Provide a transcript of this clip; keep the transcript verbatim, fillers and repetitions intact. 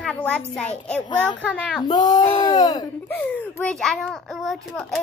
Have a website. It will come out soon, which I don't, which will,